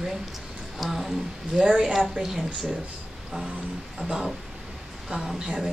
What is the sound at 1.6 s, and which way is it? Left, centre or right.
Speech, centre.